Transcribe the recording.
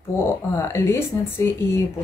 По лестнице и по